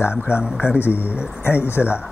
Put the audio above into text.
3 ครั้ง ครั้งที่ 4 ให้อิสระ